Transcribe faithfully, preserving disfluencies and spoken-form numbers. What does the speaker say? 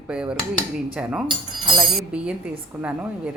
పోయే వరకు ఎగిరించాను. అలాగే బియ్యం తీసుకున్నాను. ఇవి.